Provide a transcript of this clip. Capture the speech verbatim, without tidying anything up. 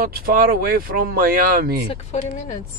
Not far away from Miami. It's like forty minutes.